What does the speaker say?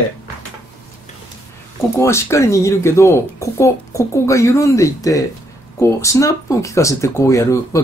ここはしっかり握るけど、ここが緩んでいて、こうスナップを効かせてこうやるわ。